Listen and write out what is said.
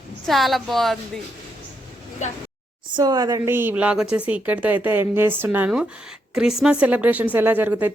చాలా బాగుంది. సో అదండి, ఈ వ్లాగ్ వచ్చేసి ఇక్కడితో అయితే ఎండ్ చేస్తున్నాను. క్రిస్మస్ సెలబ్రేషన్స్ ఎలా జరుగుతాయి?